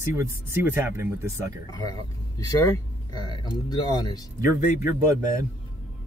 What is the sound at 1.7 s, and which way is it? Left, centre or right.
Speech, centre.